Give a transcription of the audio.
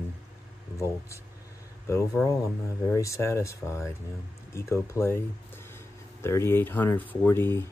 Volts. But overall, I'm very satisfied. You know, Ecoplay, 3840